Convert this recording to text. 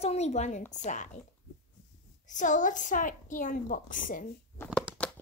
Only one inside. So let's start the unboxing.